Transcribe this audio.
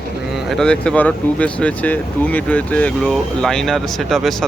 এটা দেখতে পারো, 2 বেস রয়েছে, 2 মিড রয়েছে, এগুলো লাইনার সেট আপের সাথে।